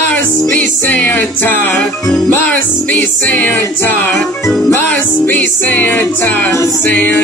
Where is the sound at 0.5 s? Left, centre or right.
Left.